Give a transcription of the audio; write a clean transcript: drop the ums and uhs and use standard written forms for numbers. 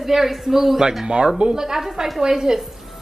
Very smooth. Like marble? Look, I just like the way it just.